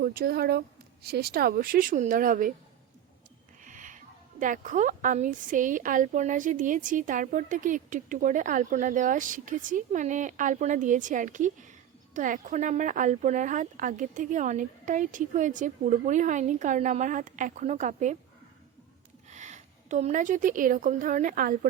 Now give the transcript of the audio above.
ধৈর্য ধরো, শেষটা অবশ্যই সুন্দর হবে। দেখো, আমি সেই আলপনা যে দিয়েছি, তারপর থেকে একটু একটু করে আলপনা দেওয়া শিখেছি, মানে আলপনা দিয়েছি আর কি। তো এখন আমার আলপনার হাত আগের থেকে অনেকটাই ঠিক হয়েছে, পুরোপুরি হয়নি, কারণ আমার হাত এখনও কাঁপে। তোমরা যদি এরকম ধরনের আলপনা